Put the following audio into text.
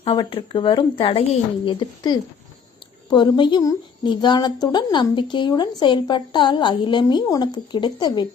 அவற்றுக்கு வரும் தடையை நீ எதிர்த்து பொறுமையும் நிதானத்துடன் நம்பிக்கையுடன் செயல்பட்டால் அகிலமே உனக்கு கிடைத்த வெற்றி.